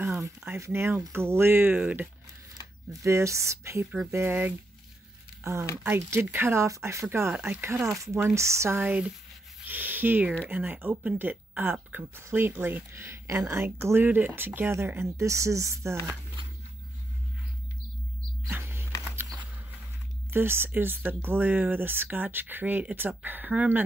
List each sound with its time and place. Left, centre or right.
0.6 s speech: right
1.8 s speech: centre
2.9 s speech: right
5.4 s speech: right
6.7 s speech: right
8.8 s speech: centre
12.2 s speech: right
18.5 s a sound: right
20.2 s speech: right